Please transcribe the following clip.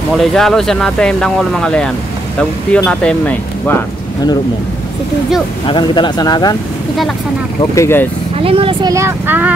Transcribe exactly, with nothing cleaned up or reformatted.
Mulai jalo sen A T M dangol mangalean. Tabuktion A T M me. Wah, menurutmu? Setuju. Akan kita laksanakan? Kita laksanakan. Oke guys. Ale mulai saya.